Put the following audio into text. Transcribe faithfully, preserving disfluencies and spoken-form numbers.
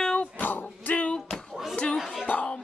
Do, do, do, boom.